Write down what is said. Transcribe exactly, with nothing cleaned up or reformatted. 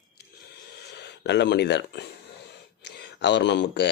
நல்ல மனிதர். அவர் நமக்கு.